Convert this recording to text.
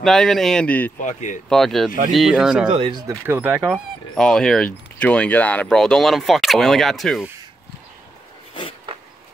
Not even Andy. Fuck it. Fuck it. D How do you put these things Earnhardt. on? They just peel it back off? Yeah. Oh, here, Julian, get on it, bro. Don't let him fuck. We only got two.